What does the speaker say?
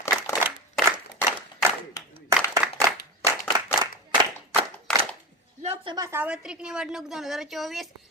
लोकसभा सार्वत्रिक निवडणूक 2024.